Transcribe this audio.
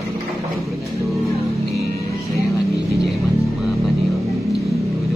Wabarakatuh. Nih, saya lagi di JM sama Fadil.